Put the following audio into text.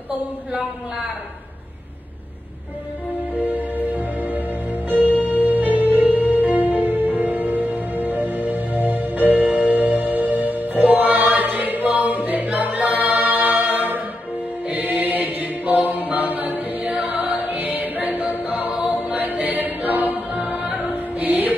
Kpŭng hlŏng lar. Khua jing kpŭng hdĭp hlŏng lar, Ih jing kpŭng mơ̆ng adiê, Ih brei kơ kâo klei hdĭp hlŏng lar. Ih